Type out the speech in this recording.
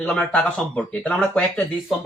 আমরা টাকা সম্পর্কে। তাহলে আমরা কয়েকটা দেশ সম্পর্কে।